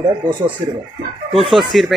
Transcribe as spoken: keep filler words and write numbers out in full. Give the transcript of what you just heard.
दो सौ अस्सी रुपये। दो सौ अस्सी रुपये।